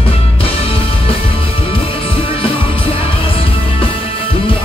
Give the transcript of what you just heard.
(no speech)